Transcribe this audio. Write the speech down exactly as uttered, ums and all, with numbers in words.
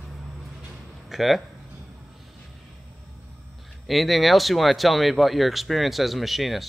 Okay. Anything else you want to tell me about your experience as a machinist?